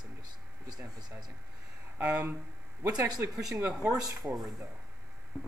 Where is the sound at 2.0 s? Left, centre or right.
Centre.